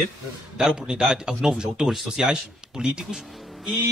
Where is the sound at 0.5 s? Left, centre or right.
Centre.